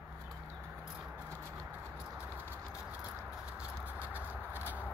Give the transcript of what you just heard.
(no speech)